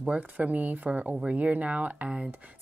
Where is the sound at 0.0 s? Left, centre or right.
Right.